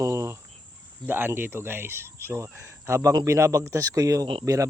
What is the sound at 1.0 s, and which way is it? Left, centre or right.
Speech, right.